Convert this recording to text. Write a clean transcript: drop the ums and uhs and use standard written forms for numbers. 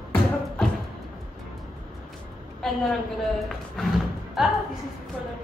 And then I'm gonna, these things before they're.